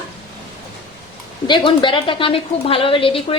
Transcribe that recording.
দেখুন, ব্যাটারটাকে আমি খুব ভালোভাবে রেডি করে।